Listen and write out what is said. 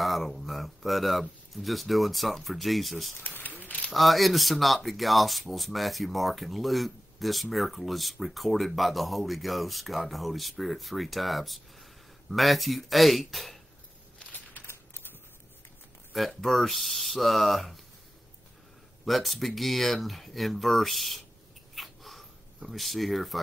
I don't know. But just doing something for Jesus. In the Synoptic Gospels, Matthew, Mark, and Luke, this miracle is recorded by the Holy Ghost, God the Holy Spirit, three times. Matthew 8, at verse, let's begin in verse, let me see here if I